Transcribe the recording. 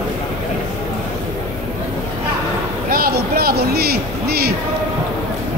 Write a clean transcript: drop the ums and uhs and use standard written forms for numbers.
Bravo, bravo, lì, lì.